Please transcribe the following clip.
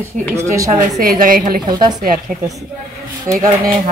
Stage সাজাইছে, এই জায়গায় খালি খেলতেছে আর খাইতেছে, তো এই কারণে।